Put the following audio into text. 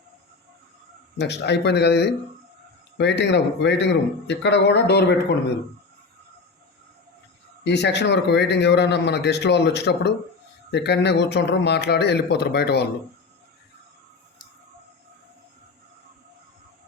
Next అయిపోయింది కదా ఇది. వెయిటింగ్ రూమ్ ఇక్కడ కూడా డోర్ పెట్టుకోండి మీరు. ఈ సెక్షన్ వరకు వెయిటింగ్, ఎవరైనా మన గెస్ట్లు వాళ్ళు వచ్చేటప్పుడు ఇక్కడనే కూర్చుంటారు, మాట్లాడి వెళ్ళిపోతారు బయట వాళ్ళు.